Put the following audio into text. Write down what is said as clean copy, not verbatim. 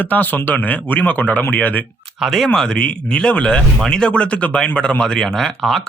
தான் சொந்தம்னு உரிமை கொண்டாட முடியாது. அதே மாதிரி நிலவுல மனித குலத்துக்கு பயன்படுற மாதிரியான ஆக்க